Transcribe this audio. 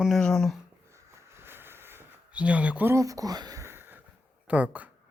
Понижану. Зняли коробку. Так.